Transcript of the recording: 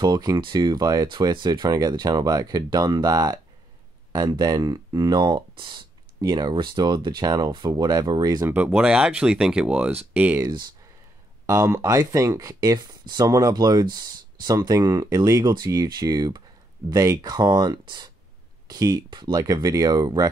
Talking to via Twitter, trying to get the channel back, had done that and then not, you know, restored the channel for whatever reason. But what I actually think it was is, I think if someone uploads something illegal to YouTube, they can't keep like a video